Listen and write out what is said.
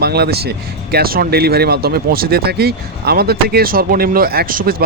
বাংলাদেশে cash on ডেলিভারির মাধ্যমে পৌঁছে দিয়ে থাকি। আমাদের থেকে সর্বনিম্ন 100 পিস।